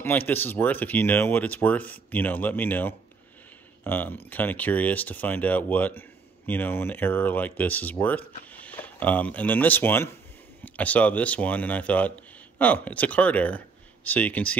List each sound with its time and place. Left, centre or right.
0.0 s speech: centre